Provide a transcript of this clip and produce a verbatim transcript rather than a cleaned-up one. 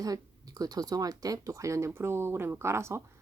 설, 그 전송할 때 또 관련된 프로그램을 깔아서.